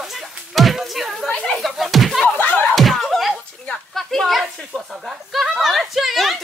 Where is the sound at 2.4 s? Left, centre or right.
Left.